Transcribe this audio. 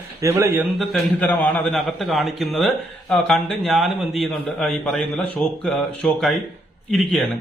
ഇവള് എന്ത് തെണ്ടിത്തരമാണ് അതിനകത്ത് കാണിക്കുന്നത് കണ്ട് ഞാനും എന്ത് ചെയ്യുന്നുണ്ട്, ഈ പറയുന്നില്ല ഷോക്കായി ഇരിക്കുകയാണ്.